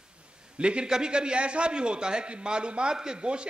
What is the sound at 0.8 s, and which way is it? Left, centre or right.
A man's voice, right.